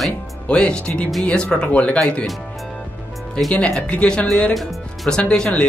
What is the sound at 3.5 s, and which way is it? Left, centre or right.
Speech, centre.